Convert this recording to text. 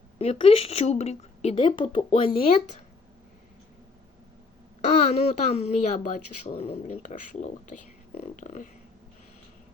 Якийсь чубрик іде по туалет. А, ну там я бачу, що воно, блін, пройшло. Та й, ну, там.